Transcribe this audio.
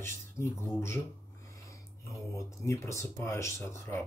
Не глубже, вот, не просыпаешься от храпа.